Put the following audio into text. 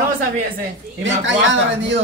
Fíjese. Y bien callada ha venido.